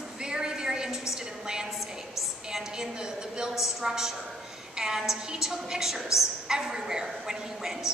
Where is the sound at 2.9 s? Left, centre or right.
Centre.